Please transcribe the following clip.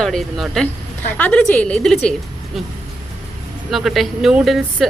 അവിടെ ഇരുന്നോട്ടെ. അതിൽ ചെയ്യില്ല, ഇതിൽ ചെയ്യും. നോക്കട്ടെ, നൂഡിൽസ്.